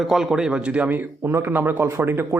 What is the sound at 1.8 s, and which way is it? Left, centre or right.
Speech, right.